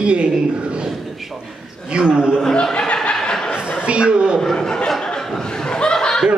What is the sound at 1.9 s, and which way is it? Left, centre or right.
Speech, right.